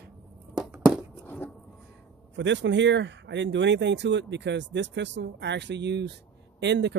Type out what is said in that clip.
For this one here, I didn't do anything to it because this pistol I actually use in the